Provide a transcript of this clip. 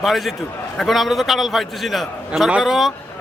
বাড়ি যেত। এখন আমরা তো কাঁঠাল পাইতেছি না। সরকারও।